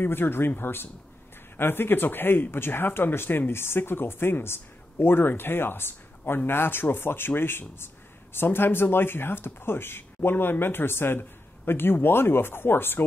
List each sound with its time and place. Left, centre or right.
0.0 s speech: left